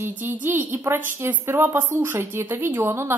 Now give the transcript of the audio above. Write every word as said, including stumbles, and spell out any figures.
Эти идеи и прочтите, сперва послушайте это видео, оно на